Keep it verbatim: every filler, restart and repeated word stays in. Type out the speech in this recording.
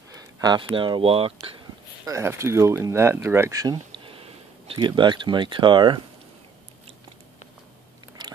Half an hour walk. I have to go in that direction to get back to my car.